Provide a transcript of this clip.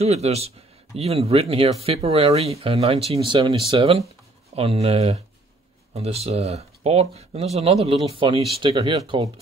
To it. There's even written here February 1977 on this board. And there's another little funny sticker here called